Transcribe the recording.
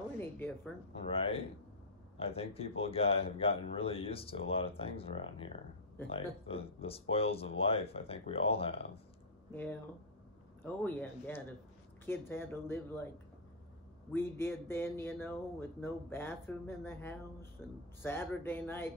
Any different. Right? I think people have gotten really used to a lot of things around here. Like the spoils of life, I think we all have. Yeah. Oh, yeah, yeah. The kids had to live like we did then, you know, with no bathroom in the house, and Saturday night.